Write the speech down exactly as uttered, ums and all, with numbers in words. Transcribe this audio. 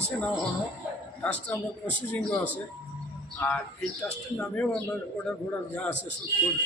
না হনো ট্রাস্ট আমরা প্রসেসিংও আছে। আর এই ট্রাস্টের নামেও আমরা অর্ডার ফোর্ডার যা আছে সব।